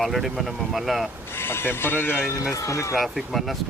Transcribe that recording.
Already మనం మళ్ళీ temporary అరేంజ్మెంట్స్తో traffic మళ్ళీ.